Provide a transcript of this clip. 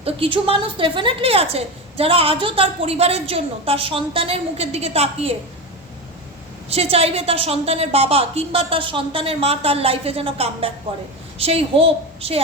তো কিছু মানুষ ডেফিনেটলি আছে যারা আজও তার পরিবারের জন্য, তার সন্তানের মুখের দিকে তাকিয়ে সে চাইবে তার সন্তানের বাবা কিংবা তার সন্তানের মা তার লাইফে যেন কামব্যাক করে। সেই হোপ, সেই।